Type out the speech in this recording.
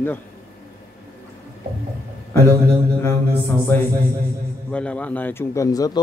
Rồi. Alo, 5 6 7. Vậy là bạn này trung tuần rất tốt.